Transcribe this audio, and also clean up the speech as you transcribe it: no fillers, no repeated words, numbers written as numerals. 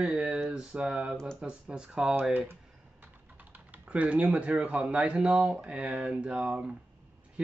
Is let's call a create a new material called nitinol, and.